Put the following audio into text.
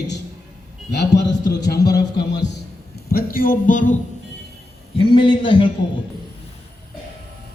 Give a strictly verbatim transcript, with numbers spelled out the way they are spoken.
ವ್ಯಾಪಾರಸ್ಥರು, chamber of commerce, ಪ್ರತಿಯೊಬ್ಬರು ಹೆಮ್ಮೆಲಿಂದ ಹೇಳ್ಕೋಬೋದು.